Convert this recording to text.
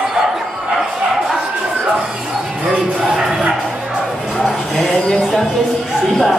There you go. And next up is Sheba.